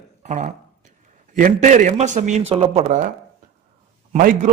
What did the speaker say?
ஆனால் என்டையர் எம்எஸ்எம்இன்னு சொல்லப்படுற மைக்ரோ